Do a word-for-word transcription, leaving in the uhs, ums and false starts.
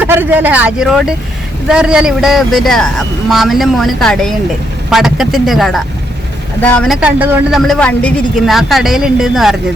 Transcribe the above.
പറഞ്ഞാൽ ഹാജി റോഡ് എന്ന് പറഞ്ഞാൽ ഇവിടെ പിന്നെ മാമന്റെ മോന് കടയുണ്ട്, പടക്കത്തിന്റെ കട. അത് അവനെ കണ്ടതുകൊണ്ട് നമ്മൾ വണ്ടി തിരിക്കുന്ന ആ കടയിലുണ്ട് എന്ന് പറഞ്ഞത്.